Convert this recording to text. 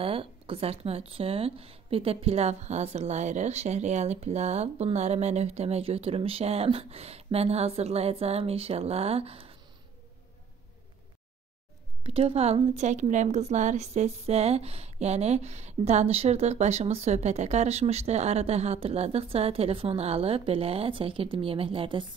Qızartma üçün. Bir də pilav hazırlayırıq. Şəhriyəli pilav. Bunları mən öhdəmə götürmüşəm. Mən hazırlayacağam inşallah. Bütöv halını çəkmirəm qızlar, hissə-hissə. Yəni danışırdıq, başımız söhbətə qarışmışdı. Arada xatırladıqca telefonu alıb belə çəkirdim yeməklərdə.